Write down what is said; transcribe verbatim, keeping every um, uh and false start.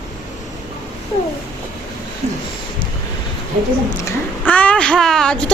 আহা, জুতো।